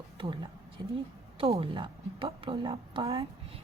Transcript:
Tolak. Jadi tolak 48.